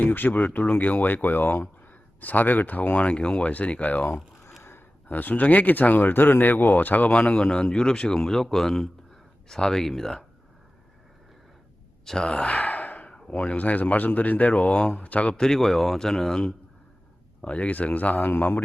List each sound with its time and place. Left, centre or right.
0.0 s speech: left
3.1 s speech: left
5.0 s speech: left
7.1 s a man's voice: left; by 10.2 s centre
12.0 s sigh: centre; by 13.1 s left
13.1 s speech: centre
15.4 s a man's voice: centre
17.4 s speech: left